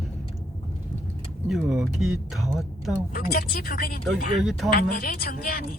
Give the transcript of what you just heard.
여기 다 왔다고. 목적지 부근입니다. 여기 다 왔나? 안내를 종료합니다.